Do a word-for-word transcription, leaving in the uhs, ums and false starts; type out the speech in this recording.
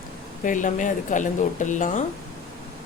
இப்போ எல்லாமே அது கலந்து விட்டுடலாம்.